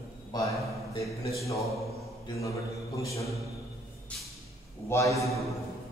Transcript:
By definition of trigonometric function, y is equal to.